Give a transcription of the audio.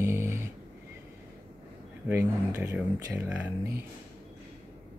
Ring dari Om Jailani.